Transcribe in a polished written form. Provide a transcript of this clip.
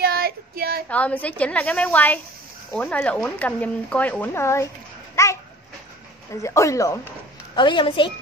Chơi. Rồi mình sẽ chỉnh lại cái máy quay. Uổng ơi là uổng, cầm giùm coi uổng ơi. Đây. Mình sẽ ôi lộn. Rồi bây giờ mình sẽ.